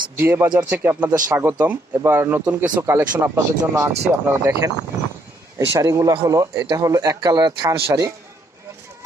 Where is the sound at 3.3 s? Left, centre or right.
Right.